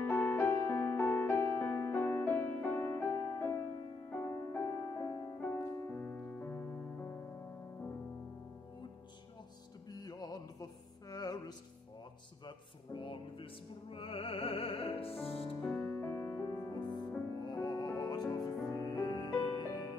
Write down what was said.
Oh, just beyond the fairest thoughts that throng this breast, the thought of thee.